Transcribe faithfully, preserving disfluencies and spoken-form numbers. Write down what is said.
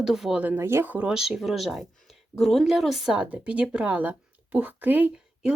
Задоволена, є хороший врожай. Ґрунт для розсади підібрала пухкий і